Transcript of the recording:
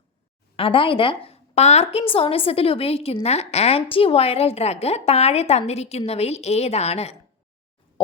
അതായത് പാർക്കിൻസോണിസത്തിൽ ഉപയോഗിക്കുന്ന anti viral drug താഴെ തന്നിരിക്കുന്നവയിൽ ഏതാണ്?